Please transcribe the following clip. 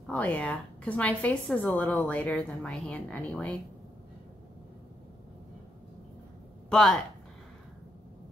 Oh yeah, because my face is a little lighter than my hand anyway. But